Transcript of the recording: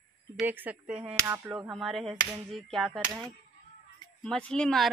देख सकते हैं आप लोग हमारे हस्बैंड जी क्या कर रहे हैं, मछली मार।